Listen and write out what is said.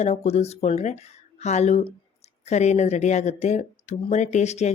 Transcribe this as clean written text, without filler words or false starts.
ನಾವು ಕುದಿಸ್ಕೊಂಡ್ರೆ ಹಾಲು ಕರಿ ಅನ್ನೋದು ರೆಡಿ ಆಗುತ್ತೆ. ತುಂಬಾ ಟೇಸ್ಟಿಯಾಗಿ.